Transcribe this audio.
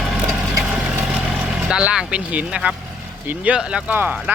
ด้านล่างเป็นหินนะครับ หินเยอะแล้วก็